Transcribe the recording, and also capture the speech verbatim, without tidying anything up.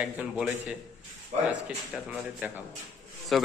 একজন বলেছে, আজকে সেটা তোমাদের দেখাবো। সো।